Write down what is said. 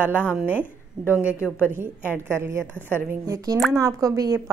मसाला हमने डोंगे के ऊपर ही ऐड कर लिया था सर्विंग। यकीनन आपको भी ये।